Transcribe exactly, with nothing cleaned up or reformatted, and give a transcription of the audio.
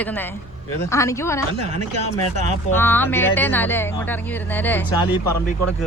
ഏത്? ആനയ്ക്ക് പോനാ. അല്ല, ആനയ്ക്ക് ആ മേട്ട ആ പോ ആ മേട്ടേന്നല്ലേ ഇങ്ങോട്ട് ഇറങ്ങി വരുന്നല്ലേ? ചാലി ഈ പറമ്പിൽ കൂടെ.